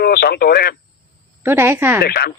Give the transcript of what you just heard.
สองตัวเลยครับ ตัวใดค่ะ เลขสาม